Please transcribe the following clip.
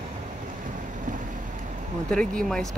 Вот, дорогие мои,